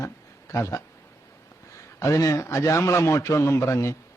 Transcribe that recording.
കഥ. അതിന് അജാമിള മോക്ഷമെന്നും പറഞ്ഞ്.